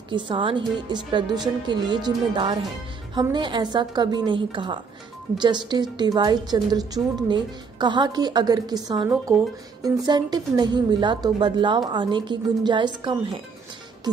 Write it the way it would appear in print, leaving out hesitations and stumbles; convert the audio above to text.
किसान ही इस प्रदूषण के लिए जिम्मेदार हैं, हमने ऐसा कभी नहीं कहा। Justice DY Chandrachud ने कहा कि अगर किसानों को इंसेंटिव नहीं मिला तो बदलाव आने की गुंजाइश कम है।